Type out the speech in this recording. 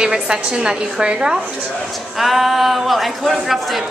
Favorite section that you choreographed? Well, I choreographed the